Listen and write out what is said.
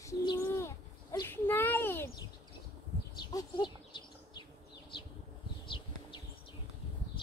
Schnee. Es schneit.